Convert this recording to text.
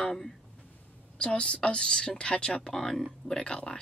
So I was just gonna touch up on what I got last.